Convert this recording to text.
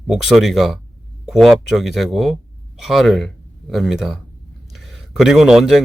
목소리가 고압적이 되고 화를 냅니다. 그리고는.